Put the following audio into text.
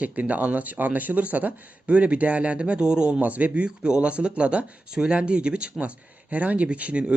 Şeklinde anlaşılırsa da böyle bir değerlendirme doğru olmaz ve büyük bir olasılıkla da söylendiği gibi çıkmaz. Herhangi bir kişinin.